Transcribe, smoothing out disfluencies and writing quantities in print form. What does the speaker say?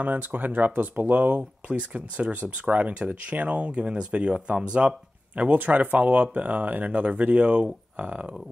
Comments, go ahead and drop those below. Please consider subscribing to the channel, giving this video a thumbs up. I will try to follow up in another video.